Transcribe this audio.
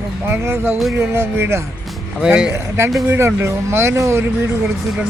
വളരെ സൗകര്യമുള്ള വീടാണ്. അപ്പോൾ രണ്ട് വീടുണ്ട്. മകന് ഒരു വീട് കൊടുത്തിട്ടുണ്ട്.